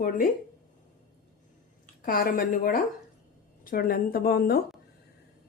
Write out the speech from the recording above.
కారం అన్నీ కూడా చూడండి ఎంత బాగుందో.